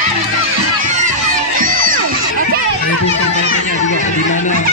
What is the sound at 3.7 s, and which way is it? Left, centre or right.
Music, left.